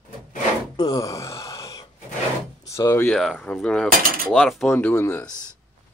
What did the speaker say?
So yeah, I'm gonna have a lot of fun doing this.